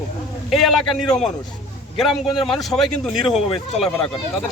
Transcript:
এই এলাকার নিরীহ মানুষ, গ্রামগঞ্জের মানুষ সবাই কিন্তু নিরীহভাবে চলাফেরা করে। তাদের।